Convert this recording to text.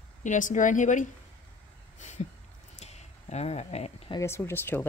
You nice and dry in here, buddy? Alright, I guess we'll just chill.